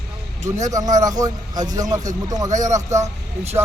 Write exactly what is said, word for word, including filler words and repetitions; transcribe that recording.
দুনিয়াত আঙ্গা রাখুন, হাজি আমার খেদমত আগাইয়া রাখতা ইনশা।